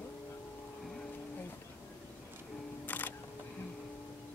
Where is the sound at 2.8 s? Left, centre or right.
Left.